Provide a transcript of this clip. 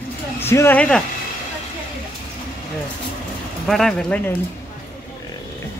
सिउँदा खै त? ए बाटामा भेट्ला नि अहिले।